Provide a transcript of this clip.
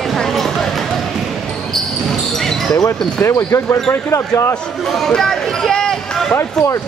Stay with him. Stay with. Good way to break it up, Josh. Good job, DJ. Fight for it.